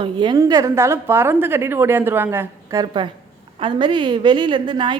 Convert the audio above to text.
எங்கே இருந்தாலும் பறந்து கட்டிட்டு ஓடியாந்துருவாங்க கருப்பை. அதுமாரி வெளியிலேருந்து நாய்.